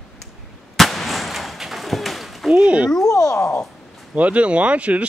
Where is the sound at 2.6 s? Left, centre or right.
Right.